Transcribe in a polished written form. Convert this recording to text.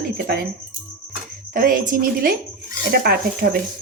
দিতে পারেন, তবে এই চিনি দিলেই এটা পারফেক্ট হবে।